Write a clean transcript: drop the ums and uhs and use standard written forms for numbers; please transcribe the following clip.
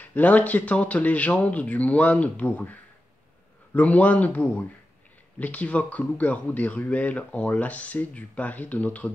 L'inquiétante légende du moine bourru. Le moine bourru, l'équivoque loup-garou des ruelles enlacées du Paris de Notre.